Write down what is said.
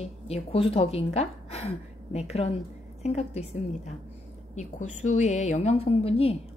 이 고수 덕인가? 네, 그런 생각도 있습니다. 이 고수의 영양 성분이